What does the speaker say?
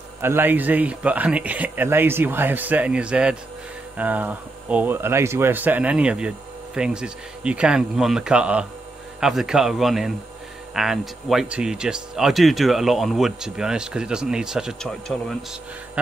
A lazy, but a lazy way of setting your Z, or a lazy way of setting any of your things, is you can run the cutter, have the cutter running, and wait till you just, I do it a lot on wood, to be honest, because it doesn't need such a tight tolerance.